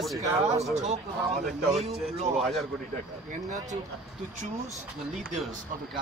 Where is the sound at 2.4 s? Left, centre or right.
Centre.